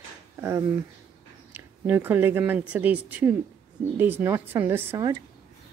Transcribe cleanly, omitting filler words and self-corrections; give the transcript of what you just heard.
Nuchal ligament. So there's knots on this side.